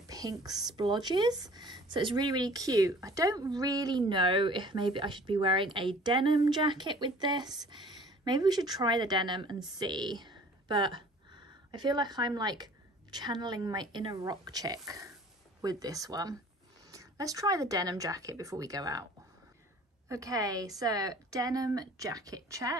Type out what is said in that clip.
Pink splodges. So it's really, really cute. I don't really know if maybe I should be wearing a denim jacket with this. Maybe we should try the denim and see. But I feel like I'm like channeling my inner rock chick with this one. Let's try the denim jacket before we go out. Okay, so denim jacket check.